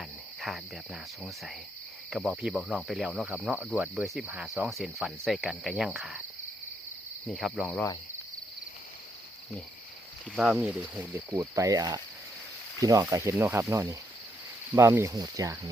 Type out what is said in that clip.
ขาดแบบน่าสงสัย ก็บอกพี่บอกน้องไปแล้วเนาะครับเนาะ ลวดเบอร์ 15 สองเส้นฟันใส่กันก็ยังขาด นี่ครับร่องรอย นี่ ที่บ่าวมีได้หูดได้กูดไป พี่น้องก็เห็นเนาะครับเนาะ นี่ บ่าวมีหูดจาก